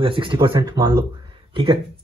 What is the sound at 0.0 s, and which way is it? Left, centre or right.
Speech, centre.